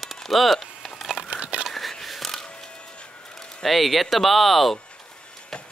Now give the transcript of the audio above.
Look. Hey, get the ball.